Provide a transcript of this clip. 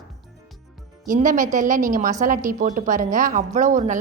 இந்த மெத்தடில் நீங்கள் மசாலா டீ போட்டு பாருங்கள், அவ்வளோ ஒரு நல்ல.